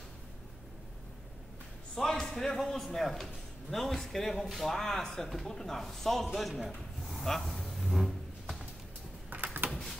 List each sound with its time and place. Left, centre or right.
2.0 s a man's voice: centre
7.1 s a sound: centre
9.3 s typing: right